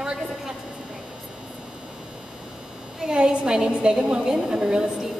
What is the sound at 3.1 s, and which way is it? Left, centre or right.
A woman's voice, centre.